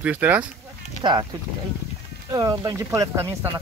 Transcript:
Tu jest teraz? Tak, tutaj będzie polewka mięsna na